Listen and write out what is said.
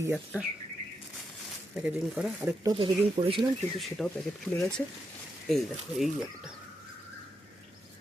এই একটা প্যাকেজিং করা, আরেকটাও প্যাকেজিং করেছিলাম কিন্তু সেটাও প্যাকেট খুলে গেছে। এই দেখো, এই একটা।